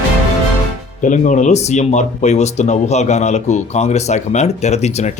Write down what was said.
తెలంగాణలో సీఎం మార్పుపై వస్తున్న ఊహాగానాలకు కాంగ్రెస్ హైకమాండ్ తెరదించినట్లే.